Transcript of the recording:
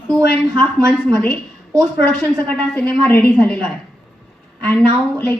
2.5 मंथ्समध्ये post production सकट हा cinema ready झालेला आहे. And now like.